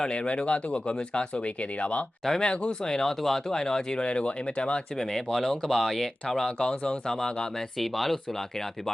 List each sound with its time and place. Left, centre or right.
0.0 s speech: left
1.3 s speech: left
2.4 s speech: left
4.0 s speech: left
4.9 s speech: centre
6.7 s speech: left
7.1 s speech: left
7.8 s speech: centre